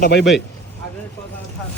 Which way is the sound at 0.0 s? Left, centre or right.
Left.